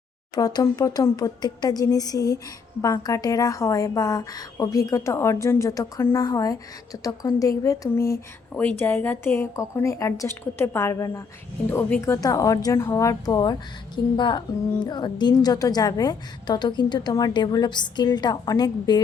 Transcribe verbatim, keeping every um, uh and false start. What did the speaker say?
প্রথম প্রথম প্রত্যেকটা জিনিসই বাঁকা টেরা হয় বা অভিজ্ঞতা অর্জন যতক্ষণ না হয় ততক্ষণ দেখবে তুমি ওই জায়গাতে কখনোই অ্যাডজাস্ট করতে পারবে না। কিন্তু অভিজ্ঞতা অর্জন হওয়ার পর কিংবা দিন যত যাবে তত কিন্তু তোমার ডেভেলপ স্কিলটা অনেক বেড়ে।